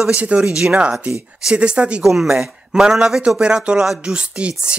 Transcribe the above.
Dove siete originati. Siete stati con me, ma non avete operato la giustizia.